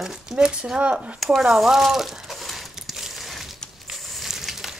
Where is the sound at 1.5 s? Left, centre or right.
Centre.